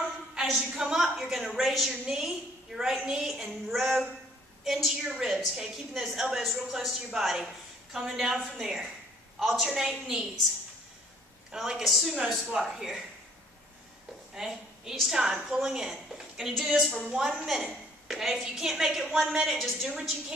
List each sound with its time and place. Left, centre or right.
0.5 s a woman's voice: centre
11.5 s a woman's voice: centre
14.3 s a woman's voice: centre
17.6 s a woman's voice: centre
19.9 s a woman's voice: centre